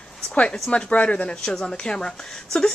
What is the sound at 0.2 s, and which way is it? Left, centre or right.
Speech, centre.